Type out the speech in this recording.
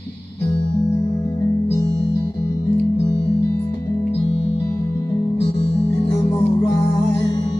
And I'm alright.